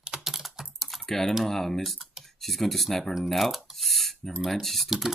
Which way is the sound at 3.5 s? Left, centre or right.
Centre.